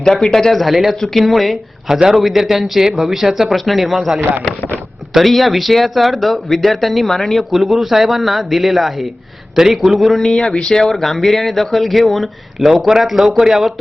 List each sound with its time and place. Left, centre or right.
0.0 s speech: centre
4.4 s speech: left
5.1 s speech: centre